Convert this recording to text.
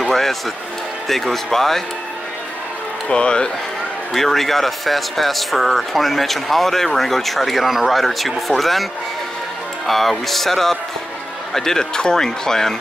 Away as the day goes by, but we already got a fast pass for Haunted Mansion Holiday. We're gonna go try to get on a ride or two before then. We set up, I did a touring plan.